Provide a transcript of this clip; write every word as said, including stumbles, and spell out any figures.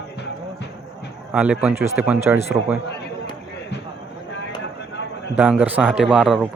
आले पंचवीस ते पंचेचाळीस रुपये. डांगर सहा ते बारा रुपये.